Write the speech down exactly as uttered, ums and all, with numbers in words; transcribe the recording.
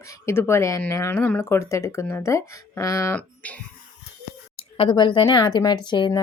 ഇതുപോലെ തന്നെയാണ് നമ്മൾ കൊടുത്തെടുക്കുന്നത്. അതുപോലെ തന്നെ ആദ്യമായിട്ട് ചെയ്യുന്ന.